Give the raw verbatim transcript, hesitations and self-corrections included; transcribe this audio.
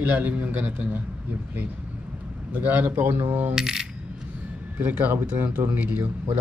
Ilalim yung ganito niya, yung plate. Naghahanap ako nung pinagkakabitan ng tornilyo. Wala.